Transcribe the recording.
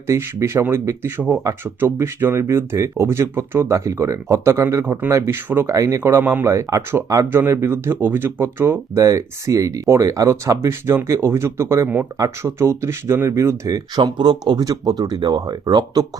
২৩ বেসামরিক ব্যক্তিসহ ৮২৪ জনের বিরুদ্ধে অভিযোগপত্র দাখিল করেন। হত্যাকাণ্ডের ঘটনায় বিস্ফোরক আইনে করা মামলায় ৮০৮ জনের বিরুদ্ধে অভিযোগপত্র দেয় সিআইডি। পরে আরও ২৬ জনকে অভিযুক্ত করে মোট ৮৩৪ জনের বিরুদ্ধে সম্পূরক অভিযোগপত্রটি দেওয়া হয়। রক্তক্ষয়ী।